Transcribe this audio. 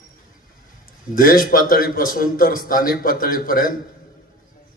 देश पातळीपासून तर स्थानिक पातळीपर्यंत.